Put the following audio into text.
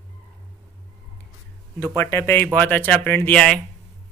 दुपट्टे पे भी बहुत अच्छा प्रिंट दिया है।